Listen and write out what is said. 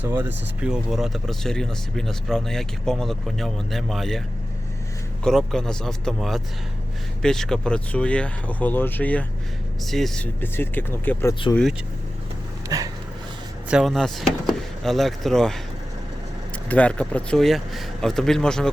Заводиться з півоборота, працює рівно, стабільно, справно, ніяких помилок по ньому немає. Коробка у нас автомат, печка працює, охолоджує, всі підсвітки, кнопки працюють. Це у нас електродверка працює. Автомобіль можна